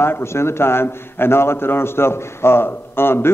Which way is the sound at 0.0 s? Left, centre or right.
Left.